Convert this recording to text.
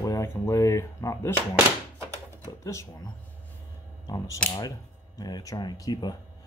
Way I can lay not this one, but this one on the side. I try and keep a